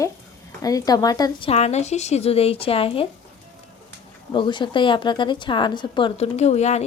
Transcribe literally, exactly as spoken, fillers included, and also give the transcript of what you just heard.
आणि टमाटर छान असे शिजू द्यायचे आहेत. बघू शकता या प्रकारे छान असं परतून घेऊया आणि.